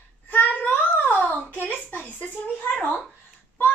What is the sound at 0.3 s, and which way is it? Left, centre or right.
Child singing, left.